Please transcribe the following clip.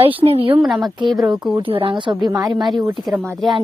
வைஷ்ணவியும் நம்ம கேப்ரோவுக்கு ஊட்டி வராங்க. ஸோ அப்படி மாறி மாறி ஊட்டிக்கிற மாதிரி.